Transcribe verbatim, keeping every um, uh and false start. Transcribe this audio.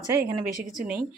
আছে, এখানে বেশি কিছু নেই।